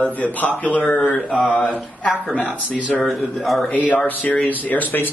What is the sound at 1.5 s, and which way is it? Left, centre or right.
Speech, centre.